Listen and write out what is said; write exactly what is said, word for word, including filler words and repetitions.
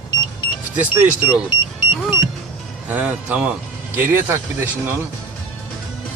Vites değiştir oğlum. He tamam. Geriye tak bir de şimdi onu.